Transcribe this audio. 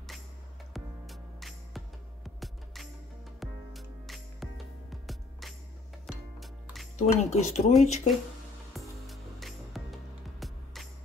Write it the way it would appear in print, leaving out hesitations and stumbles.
Тоненькой струечкой.